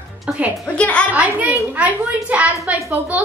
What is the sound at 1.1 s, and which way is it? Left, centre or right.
A woman's voice, right.